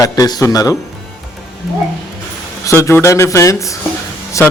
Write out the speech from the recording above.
కట్టేస్తున్నారు. So చూడండి friends.